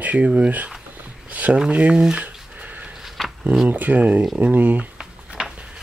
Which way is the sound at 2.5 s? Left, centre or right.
Right.